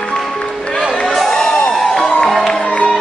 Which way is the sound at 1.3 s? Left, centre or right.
Centre.